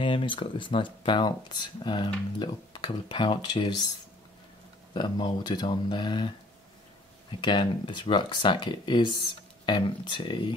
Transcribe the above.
He's got this nice belt, little couple of pouches that are moulded on there. Again, this rucksack, it is empty.